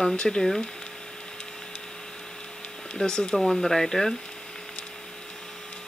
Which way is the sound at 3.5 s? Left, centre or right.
Centre.